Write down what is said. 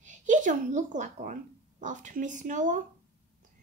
You don't look like one, laughed Miss Noah.